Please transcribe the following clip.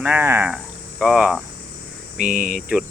หน้าก็ มีจุด